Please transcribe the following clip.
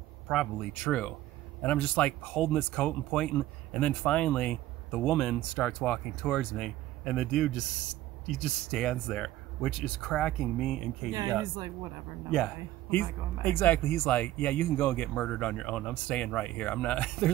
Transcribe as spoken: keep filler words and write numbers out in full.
Probably true. And I'm just like holding this coat and pointing. And then finally the woman starts walking towards me, and the dude just, he just stands there, which is cracking me and Katie up. Yeah, he's like, whatever, no Yeah, way. I'm he's not going back. Exactly. He's like, yeah, you can go and get murdered on your own. I'm staying right here. I'm not, there's